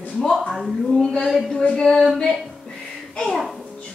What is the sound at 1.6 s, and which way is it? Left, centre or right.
Speech, left.